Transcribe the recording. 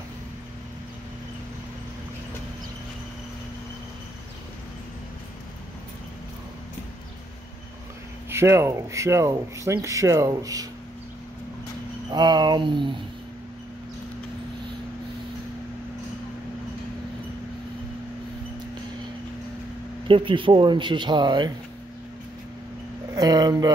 Shelves, shelves, think shelves. 54 inches high, and